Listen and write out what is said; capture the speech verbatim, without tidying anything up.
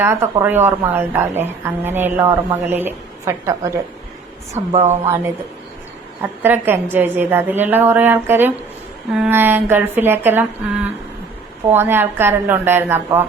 കുറേ ഓർമ്മകളുണ്ടാവില്ലേ, അങ്ങനെയുള്ള ഓർമ്മകളിൽ പെട്ട ഒരു സംഭവമാണിത്. അത്രയ്ക്ക് എൻജോയ് ചെയ്ത്. അതിലുള്ള കുറേ ആൾക്കാർ ഗൾഫിലേക്കെല്ലാം പോകുന്ന ആൾക്കാരെല്ലാം ഉണ്ടായിരുന്നു. അപ്പോൾ.